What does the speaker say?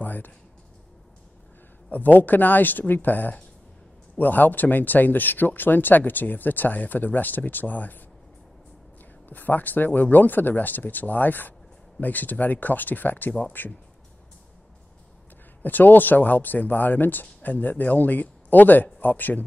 A vulcanised repair will help to maintain the structural integrity of the tyre for the rest of its life. The fact that it will run for the rest of its life makes it a very cost-effective option. It also helps the environment in that the only other option